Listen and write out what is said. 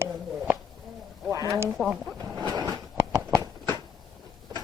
หนึ่งสอง